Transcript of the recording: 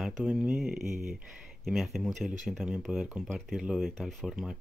En mí y me hace mucha ilusión también poder compartirlo de tal forma.